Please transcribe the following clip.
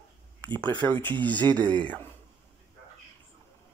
Ils préfèrent utiliser des.